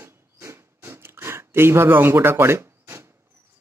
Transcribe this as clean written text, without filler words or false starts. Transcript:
এইভাবে অঙ্কটা করে।